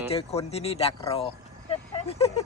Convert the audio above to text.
เจอคนที่นี่ดักรอ